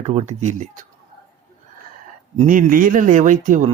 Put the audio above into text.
అటువంటిది లేదు. నీ లీలలు ఏవైతే